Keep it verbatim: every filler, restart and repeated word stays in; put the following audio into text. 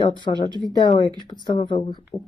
Odtwarzacz wideo, jakieś podstawowe.